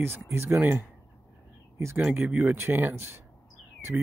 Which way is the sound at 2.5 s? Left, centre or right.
Right.